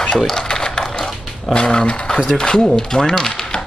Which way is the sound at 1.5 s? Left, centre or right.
Left.